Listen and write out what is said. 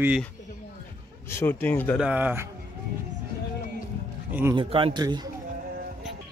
We show things that are in the country.